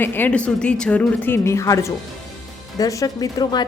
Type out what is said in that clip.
And સુધી જરૂરથી નિહાળજો. દર્શક મિત્રો.